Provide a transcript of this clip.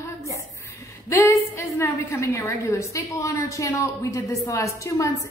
Yes. This is now becoming a regular staple on our channel. We did this the last 2 months.